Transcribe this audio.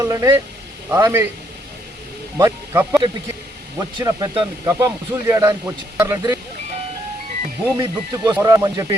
ఆమె మరి కప్పటికి వచ్చిన పెద్ద కపం వసూలు చేయడానికి వచ్చిన భూమి భుక్తి కోసం చెప్పి.